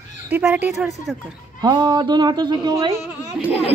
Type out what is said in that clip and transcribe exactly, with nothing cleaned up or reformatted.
T party थोडंसं कर. हाँ, दोनों हाथों से क्यों भाई?